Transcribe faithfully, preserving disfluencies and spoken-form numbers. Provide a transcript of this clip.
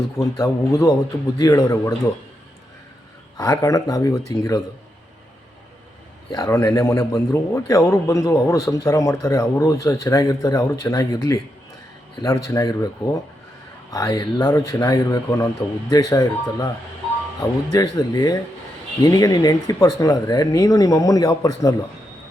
ಬದುಕು ಅಂತ ಉಗಿದು ಅವತ್ತು ಬುದ್ಧಿ ಹೇಳೋರೆ ಹೊಡೆದು. ಆ ಕಾರಣಕ್ಕೆ ನಾವಿವತ್ತು ಹಿಂಗಿರೋದು. ಯಾರೋ ನೆನ್ನೆ ಮೊನ್ನೆ ಬಂದರು, ಓಕೆ, ಅವರು ಬಂದು ಅವರು ಸಂಸಾರ ಮಾಡ್ತಾರೆ, ಅವರು ಚ ಚೆನ್ನಾಗಿರ್ತಾರೆ, ಅವರು ಚೆನ್ನಾಗಿರಲಿ, ಎಲ್ಲರೂ ಚೆನ್ನಾಗಿರಬೇಕು. ಆ ಎಲ್ಲರೂ ಚೆನ್ನಾಗಿರಬೇಕು ಅನ್ನೋಂಥ ಉದ್ದೇಶ ಇರುತ್ತಲ್ಲ, ಆ ಉದ್ದೇಶದಲ್ಲಿ ನಿನಗೆ ನಿನ್ನ ಹೆಂಡ್ತಿ ಪರ್ಸ್ನಲ್ ಆದರೆ ನೀನು ನಿಮ್ಮ ಅಮ್ಮನಿಗೆ ಯಾವ ಪರ್ಸ್ನಲ್ಲು?